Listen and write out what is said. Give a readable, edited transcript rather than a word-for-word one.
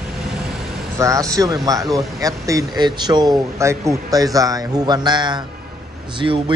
Giá siêu mềm mại luôn. Estin, Echo, tay cụt, tay dài, Huvana, GUB.